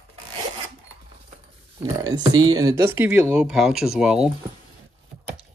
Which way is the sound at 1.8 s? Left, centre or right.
Centre.